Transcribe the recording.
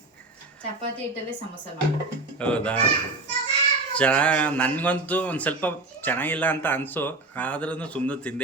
ಚಪಾತಿ ಹಿಟ್ಟಲ್ಲೇ ಸಮೋಸ ಮಾಡಿ. ಹೌದಾ? ನನಗಂತೂ ಒಂದು ಸ್ವಲ್ಪ ಚೆನ್ನಾಗಿಲ್ಲ ಅಂತ ಅನಿಸು, ಆದ್ರೂ ಸುಮ್ಮನೆ ತಿಂದೆ.